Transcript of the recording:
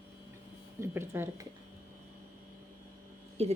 இப்படி தான் இருக்குது. இது.